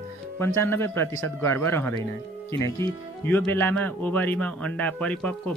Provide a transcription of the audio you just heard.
95% गर्भ रहँदैन, किनकि यो बेलामा ओभरीमा अन्डा परिपक्व।